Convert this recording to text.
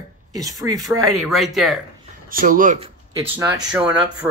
Is Free Friday right there. So look, it's not showing up for